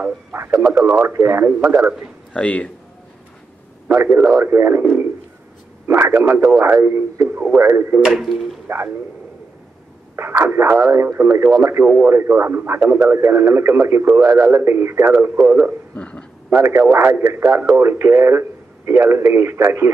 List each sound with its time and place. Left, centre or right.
0.3 s speech: right
2.3 s speech: centre
3.9 s speech: right
5.9 s speech: right
8.0 s speech: centre
8.6 s speech: right
10.1 s speech: right
11.8 s speech: right
12.1 s speech: right
15.4 s speech: right
15.9 s a sound: centre
16.4 s speech: right
17.6 s speech: right